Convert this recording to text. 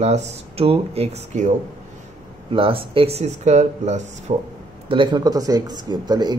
Plus two x cube plus x square plus four। তাহলে এখানে কত আছে? X cube. তাহলে।